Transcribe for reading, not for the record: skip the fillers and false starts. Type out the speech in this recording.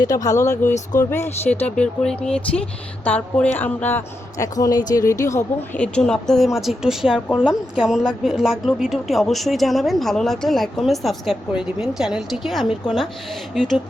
যেটা ভালো লাগে ইউজ করবে, সেটা বের করে নিয়েছি। তারপরে আমরা এখন এই যে রেডি হব, এর জন্য আপনাদের মাঝে একটু শেয়ার করলাম। কেমন লাগলো ভিডিওটি অবশ্যই জানাবেন। ভালো লাগলে like, comment, subscribe করে দিবেন চ্যানেলটিকে, আমির কণা ইউটিউব।